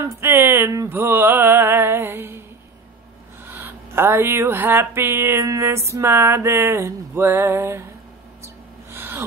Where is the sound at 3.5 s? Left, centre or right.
Right.